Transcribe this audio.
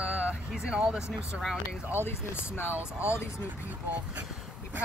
He's in all this new surroundings, all these new smells, all these new people. He